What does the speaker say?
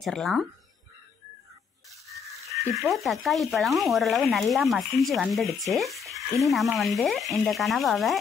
வச்சிடலாம். இப்போது தக்காளி பழம் ஓரளவு நல்லா மசிஞ்சு வந்துடுச்சு. இனி நாம் வந்து இந்த கனவாவை